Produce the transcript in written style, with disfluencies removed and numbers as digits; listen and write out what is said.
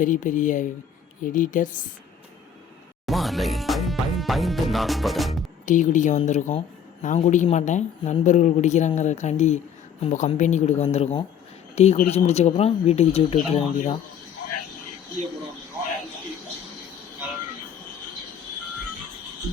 பெரிய பெரிய எடிட்டர்ஸ். மாலை 5:40. டீ குடிக்க வந்திருக்கோம். நான் குடிக்க மாட்டேன், நண்பர்கள் குடிக்கிறாங்கிறதுக்காண்டி நம்ம கம்பெனி கொடுக்க வந்திருக்கோம். டீ குடித்து முடிச்சக்கப்புறம் வீட்டுக்கு சூட்டு விட்டுற வேண்டியதான்.